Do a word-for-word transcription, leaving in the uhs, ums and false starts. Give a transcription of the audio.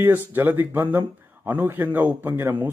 Yes జలదిగ్బంధం, అనూహ్యంగా ఉప్పొంగిన.